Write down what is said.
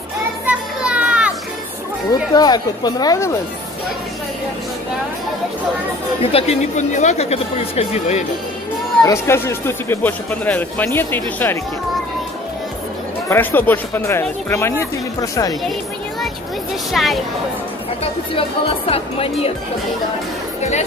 Это как? Вот так вот понравилось? Ты так и не поняла, как это происходило, Эля? Расскажи, что тебе больше понравилось, монеты или шарики? Про что больше понравилось? Про монеты или про шарики? Я не поняла, чего здесь шарики. А как у тебя в волосах монетка была? Представляешь?